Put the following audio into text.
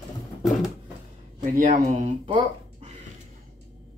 Vediamo un po'.